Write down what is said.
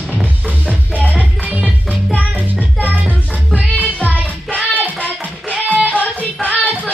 Мы все разные, всегда нам что-то нужно. Бываем когда-то не очень.